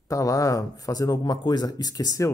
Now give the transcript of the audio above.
Tá lá fazendo alguma coisa, esqueceu?